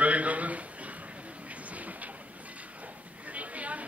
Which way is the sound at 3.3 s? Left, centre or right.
Right.